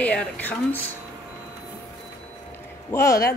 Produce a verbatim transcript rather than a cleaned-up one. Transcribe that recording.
Out it comes. Whoa, that